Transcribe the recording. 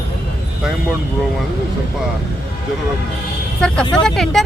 Time bound ಪ್ರೋಗ್ರಾಮಲ್ಲಿ ಸ್ವಲ್ಪ ಜೋರಾಗಿ ಮಾಡಿ. ಸರ್, ಕಸದ ಟೆಂಡರ್.